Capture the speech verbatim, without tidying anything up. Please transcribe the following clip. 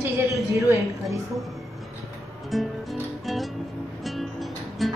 જેટલું જીરું એડ કરીશું.